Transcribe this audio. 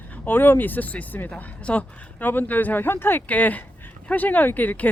어려움이 있을 수 있습니다. 그래서 여러분들 제가 현타 있게 현실감 있게 이렇게.